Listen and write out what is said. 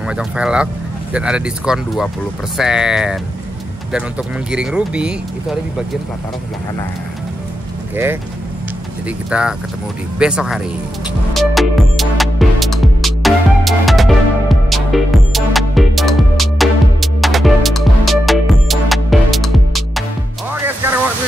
Mojang velg dan ada diskon 20%. Dan untuk menggiring Ruby itu ada di bagian pelataran sebelah kanan. Oke. Jadi kita ketemu di besok hari. Oke, sekarang waktu.